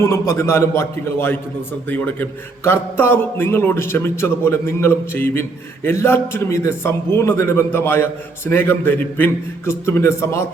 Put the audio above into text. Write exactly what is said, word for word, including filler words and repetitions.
മൂന്നും പതിനാലും വാക്യങ്ങൾ വായിക്കുന്നത് ശ്രദ്ധയോടെ കേൾക്കും. കർത്താവ് നിങ്ങളോട് ക്ഷമിച്ചതുപോലെ നിങ്ങളും ചെയ്യുവിൻ. എല്ലാറ്റിനും മീതെ സമ്പൂർണ്ണതയുടെ ബന്ധമായ സ്നേഹം ധരിപ്പിൻ. ക്രിസ്തുവിന്റെ സമാധാനം.